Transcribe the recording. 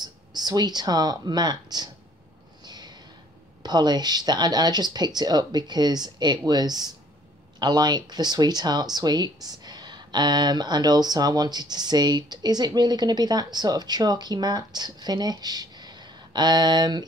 Sweetheart Matte polish that, and I just picked it up because it was, I like the Sweetheart sweets, and also I wanted to see, is it really going to be that sort of chalky matte finish?